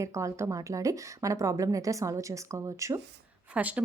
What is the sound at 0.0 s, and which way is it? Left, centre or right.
A woman's voice, right.